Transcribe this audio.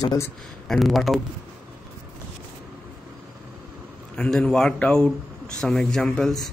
Examples and work out, and then worked out some examples.